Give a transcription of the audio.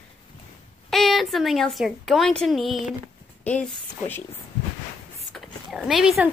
And something else you're going to need is squishies. Maybe some